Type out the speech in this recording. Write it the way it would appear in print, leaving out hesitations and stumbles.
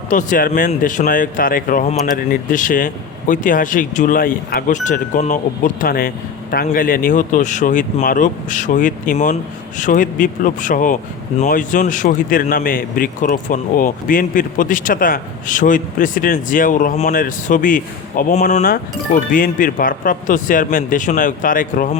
Chairman দেশনায়ক Tarique রহমানের নির্দেশে ঐতিহাসিক জুলাই আগস্টের গণ অভ্যুত্থানে টাঙ্গাইলে নিহত শহীদ মারুফ, শহীদ ইমন, শহীদ বিপ্লব সহ ৯ জন শহীদের নামে বৃক্ষরোপণ ও বিএনপির প্রতিষ্ঠাতা শহীদ প্রেসিডেন্ট জিয়াউর রহমানের ছবি অবমাননা ও বিএনপির ভারপ্রাপ্ত চেয়ারম্যান দেশনায়ক তারেক রহমান।